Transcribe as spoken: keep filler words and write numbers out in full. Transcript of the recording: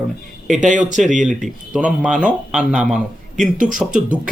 এটাই হচ্ছে রিয়েলিটি, তোমরা মানো আর না মানো। কিন্তু সবচেয়ে দুঃখের।